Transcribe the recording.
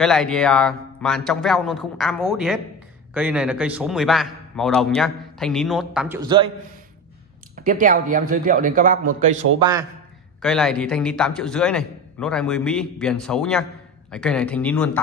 Cây này thì màn trong veo nó không am ố gì hết. Cây này là cây số 13 màu đồng nhá, thanh lý nốt 8,5 triệu. Tiếp theo thì em giới thiệu đến các bác một cây số 3. Cây này thì thanh lý 8,5 triệu này, nốt 20 Mỹ, viền xấu nhá. Đấy, cây này thanh lý luôn.